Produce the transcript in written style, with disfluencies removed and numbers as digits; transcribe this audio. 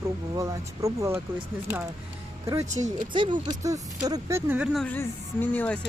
Пробувала, чи пробувала колись, не знаю. Коротше, цей був по 145, мабуть, вже змінилася.